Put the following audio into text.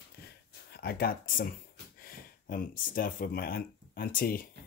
I got some stuff with my auntie.